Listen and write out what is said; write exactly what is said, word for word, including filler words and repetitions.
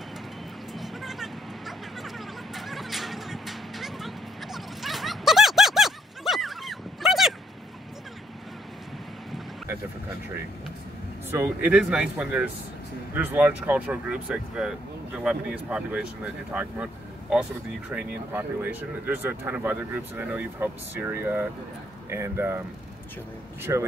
A different country. So it is nice when there's there's large cultural groups like the, the Lebanese population that you're talking about, also with the Ukrainian population. There's a ton of other groups, and I know you've helped Syria and um, Chile. Chile.